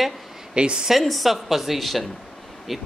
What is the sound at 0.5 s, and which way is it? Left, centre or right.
Speech, right.